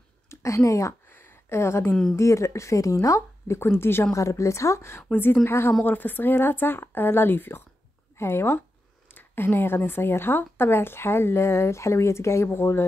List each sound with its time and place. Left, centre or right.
0.3 s a woman's voice: left
1.0 s a sound: left
2.1 s speech: left